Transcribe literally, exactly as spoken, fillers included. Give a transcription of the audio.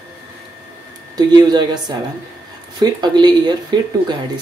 तो ये हो जाएगा सेवन। फिर अगले ईयर फिर टू का एडिशन।